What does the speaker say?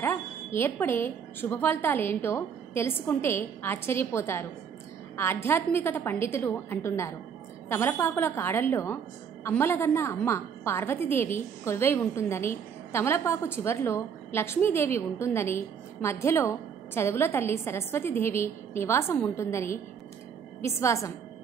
ఏర్పడే శుభఫలితాలేంటో తెలుసుకుంటే ఆశ్చర్యపోతారు. ఆధ్యాత్మికత పండితులు అంటున్నారు, తమలపాకుల కాడల్లో అమ్మలగన్న అమ్మ పార్వతీదేవి కొలువై ఉంటుందని, తమలపాకు చివర్లో లక్ష్మీదేవి ఉంటుందని, మధ్యలో చదువుల తల్లి సరస్వతీదేవి నివాసం ఉంటుందని విశ్వాసం.